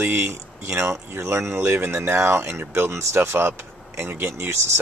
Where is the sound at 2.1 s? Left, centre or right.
Right.